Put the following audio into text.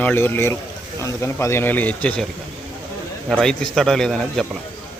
వాళ్ళు ఎవరు లేరు, అందుకని 15,000 ఇచ్చేసారు. ఇక రైతు ఇస్తాడా లేదనేది చెప్పలేం.